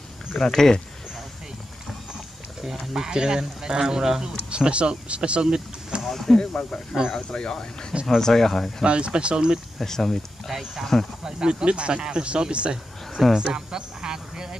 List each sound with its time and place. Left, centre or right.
0.3 s speech: left
2.6 s speech: centre
3.0 s speech: right
4.5 s speech: right
6.0 s a sound: centre
6.5 s speech: left
8.2 s speech: centre
8.8 s speech: right
9.8 s speech: centre
10.5 s speech: centre
11.2 s speech: right
13.3 s a sound: right